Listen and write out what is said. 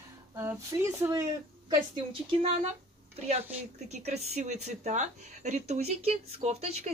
Флисовые костюмчики Нана. Приятные такие красивые цвета. Ритузики с кофточкой.